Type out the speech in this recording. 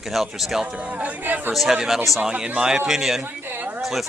Helter Skelter. First heavy metal song, in my opinion, Cliff.